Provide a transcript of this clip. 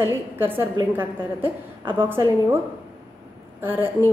ಅಲ್ಲಿ cursor blink ಆಗ್ತಾ ಇರುತ್ತೆ. ಆ ಬಾಕ್ಸಲ್ಲಿ ನೀವು.